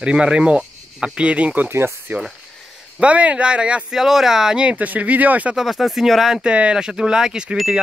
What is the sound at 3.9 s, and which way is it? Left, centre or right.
Speech, centre.